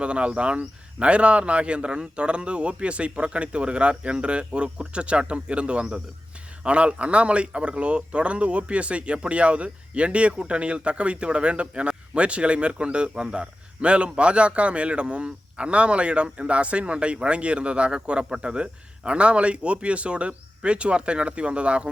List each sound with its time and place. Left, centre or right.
0.0 s speech: right